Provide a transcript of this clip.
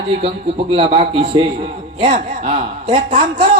હજી કંકુ પગલા બાકી છે. એમ? હા. તો એક કામ કરો.